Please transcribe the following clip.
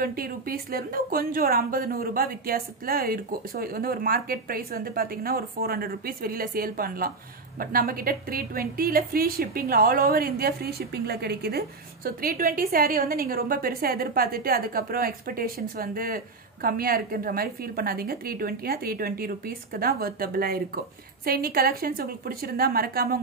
ருபீஸ்லேருந்து கொஞ்சம் ஒரு 50-100 ரூபாய் வித்தியாசத்தில் இருக்கும். ஸோ இது வந்து ஒரு மார்க்கெட் ப்ரைஸ் வந்து பார்த்தீங்கன்னா ஒரு 400 ருபீஸ் வெளியில் சேல் பண்ணலாம். பட் நம்மக்கிட்ட 320 இல்லை free ஷிப்பிங்கில், all over India free ஷிப்பிங்கில் கிடைக்குது. ஸோ 320 சாரீ வந்து நீங்கள் ரொம்ப பெருசாக எதிர்பார்த்துட்டு அதுக்கப்புறம் எக்ஸ்பெக்டேஷன்ஸ் வந்து கம்மியாக இருக்குன்ற மாதிரி ஃபீல் பண்ணாதீங்க. 320னா 320 ருபீஸ்க்கு தான் ஒர்த்தபிளாக இருக்கும். ஸோ இன்னைக்கு கலெக்ஷன்ஸ் உங்களுக்கு பிடிச்சிருந்தா மறக்காம.